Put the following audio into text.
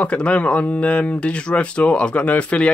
At the moment on Digital Revstore. I've got no affiliation.